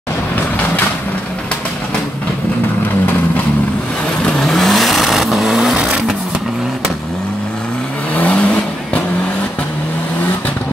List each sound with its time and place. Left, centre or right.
4.2 s vehicle: centre
4.5 s vehicle: centre
8.2 s vehicle: left